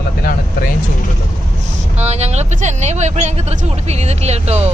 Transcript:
കേരളത്തിലാണ് ഇത്രയും ചൂടുള്ളത്. ഞങ്ങളിപ്പോ ചെന്നൈ പോയപ്പോൾ ഞങ്ങൾക്ക് ഇത്ര ചൂട് ഫീൽ ചെയ്തിട്ടില്ല കേട്ടോ.